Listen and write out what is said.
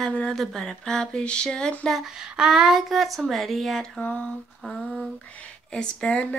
Have another, but I probably should not. I got somebody at home. It's been